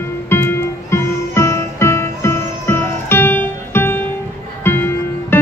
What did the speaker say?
(no speech)